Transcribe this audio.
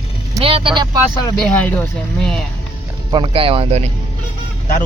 મેં તને પાછળ બેહાડ્યો છે મેં. પણ કાંઈ વાંધો નહીં.